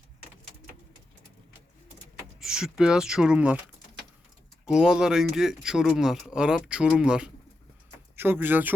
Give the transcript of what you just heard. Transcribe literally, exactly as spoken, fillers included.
Süt beyaz çorumlar. Govala rengi çorumlar. Arap çorumlar. Çok güzel, çok.